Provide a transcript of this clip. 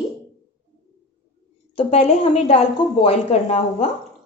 तो पहले हमें दाल को बॉईल करना होगा।